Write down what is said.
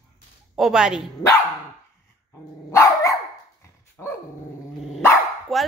O Bari. ¿Cuál?